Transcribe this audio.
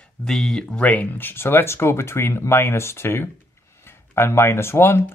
the range. So let's go between -2 and -1.